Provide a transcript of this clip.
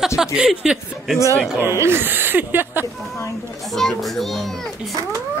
Yes. Instant karma. Yeah. We're getting ready to run.